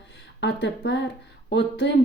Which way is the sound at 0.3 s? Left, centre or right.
Left.